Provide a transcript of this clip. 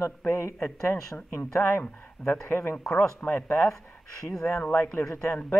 Not pay attention in time that having crossed my path, she then likely returned back.